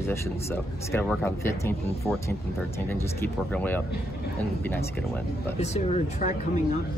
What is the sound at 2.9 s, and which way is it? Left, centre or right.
Speech, centre.